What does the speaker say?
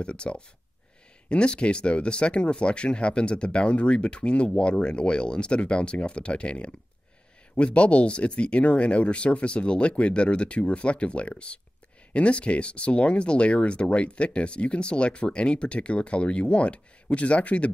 With itself. In this case, though, the second reflection happens at the boundary between the water and oil instead of bouncing off the titanium. With bubbles, it's the inner and outer surface of the liquid that are the two reflective layers. In this case, so long as the layer is the right thickness, you can select for any particular color you want, which is actually the